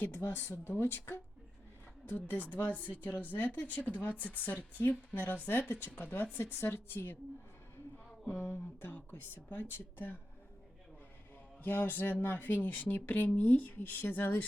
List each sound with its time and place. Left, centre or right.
0.0 s speech: left
2.0 s speech: left
8.3 s speech: left
11.6 s speech: left